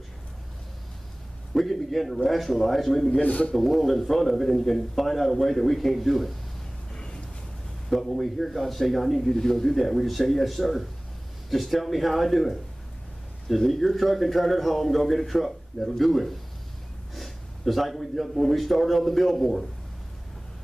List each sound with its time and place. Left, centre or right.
1.5 s a sound: centre
2.2 s a man's voice: centre
3.2 s a man's voice: left
3.5 s a man's voice: centre
6.9 s a sound: left
7.9 s a man's voice: centre
13.6 s a man's voice: centre
17.1 s gasp: centre
18.4 s a man's voice: centre